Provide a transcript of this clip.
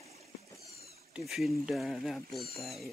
Tiffin डाँडा बोलता है।